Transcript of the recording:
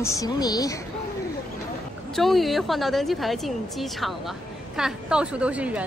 行李，终于换到登机牌进机场了。看，到处都是人。